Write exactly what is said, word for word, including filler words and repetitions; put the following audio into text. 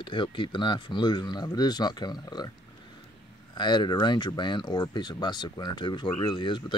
To help keep the knife from losing the knife, but it's not coming out of there. I added a Ranger band, or a piece of bicycle inner tube is what it really is, but they